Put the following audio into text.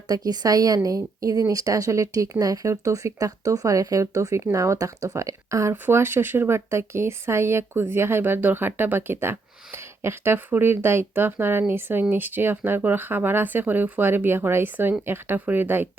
থাকি চাইয়া নেইন, ই জিনিসটা আসলে ঠিক নায়। কেউর তৌফিক থাকতেও পারে, কেউর তৌফিক নাও থাকতে পারে। আর ফুয়ার শ্বশুর বাড়ি থাকি চাইয়া খুজিয়া খাইবার দরকারটা বা কিতা? একটা ফুড়ির দায়িত্ব আপনারা নিছইন, নিশ্চয়ই আপনার ঘরো খাবার আছে করি ফুয়ারে বিয়া করাইছইন, একটা ফুড়ির দায়িত্ব।